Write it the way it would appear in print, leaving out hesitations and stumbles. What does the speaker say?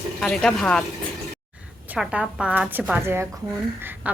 আর এটা ভাত। 6:05 বাজে এখন।